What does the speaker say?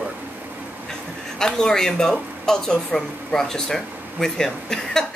I'm Lori Imbeau, also from Rochester, with him.